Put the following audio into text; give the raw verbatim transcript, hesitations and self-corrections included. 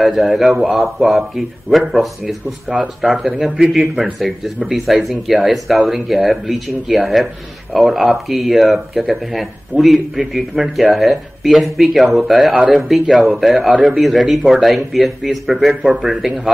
जाएगा वो आपको आपकी वेट प्रोसेसिंग, इसको स्टार्ट करेंगे प्री ट्रीटमेंट से, जिसमें डीसाइजिंग क्या है, स्कावरिंग क्या है, ब्लीचिंग क्या है, और आपकी क्या कहते हैं पूरी प्री ट्रीटमेंट क्या है, पीएफपी क्या होता है, आरएफडी क्या होता है, R F D is ready for dyeing, P F P is prepared for printing.